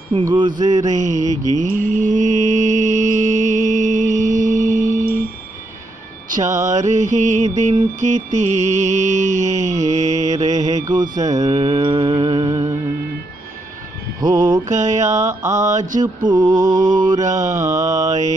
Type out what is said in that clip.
गुजरेगी। चार ही दिन की थी ये रह गुजर, हो गया आज पूरा।